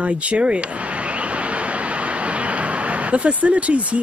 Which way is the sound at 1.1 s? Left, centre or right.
Right.